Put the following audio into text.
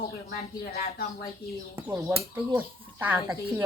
បានជាឡាតង់វៃជីវ គួរវនទីតាតាជា។